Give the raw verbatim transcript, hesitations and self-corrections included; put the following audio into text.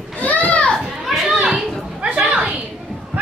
Ugh! Marshawn! Marshawn!